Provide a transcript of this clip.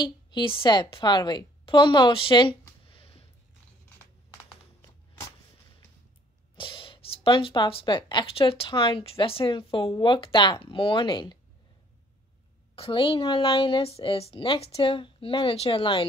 He said proudly. Promotion. SpongeBob spent extra time dressing for work that morning. Cleaner Linus is next to Manager Linus.